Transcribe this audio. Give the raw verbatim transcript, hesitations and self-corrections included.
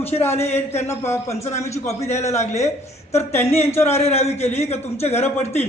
उशीर आले, त्यांना प- पंचनाम्याची कॉपी द्यायला लागले, तर त्यांनी यांच्यावर अरेरावी केली की तुमचे घरं पडतील.